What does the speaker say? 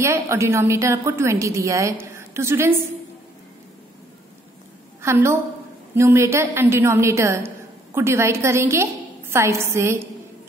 है और डिनोमिनेटर आपको 20 दिया है। तो स्टूडेंट्स हम लोग numerator and denominator को डिवाइड करेंगे 5 से।